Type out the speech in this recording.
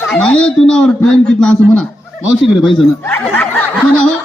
माये तुनावर प्रेम कितला असं म्हणा. मावशीकडे पाहिजे ना म्हणा हो.